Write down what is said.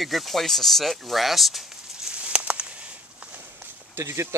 A good place to sit, rest. Did you get the